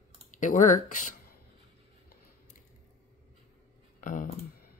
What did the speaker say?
It works.